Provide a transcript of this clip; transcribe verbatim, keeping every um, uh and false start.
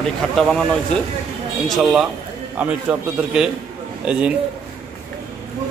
এই খাটটা বানানো হয়েছে। ইনশাল্লাহ আমি একটু আপনাদেরকে এই যে।